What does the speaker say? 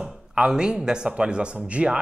Além dessa atualização diária,